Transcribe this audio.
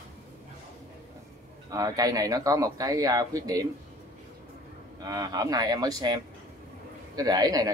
Cây này nó có một cái khuyết điểm. Hôm nay em mới xem cái rễ này nè.